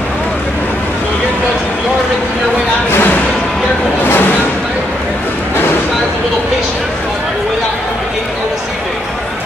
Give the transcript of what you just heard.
So again, folks, if you are making your way out of here, please be careful on your way out tonight. Exercise a little patience on your way out from the gate here this evening.